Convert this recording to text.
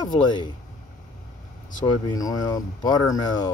Lovely. Soybean oil, buttermilk.